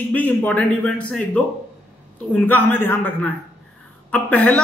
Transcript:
भी important events हैं एक दो, तो उनका हमें ध्यान रखना है। अब पहला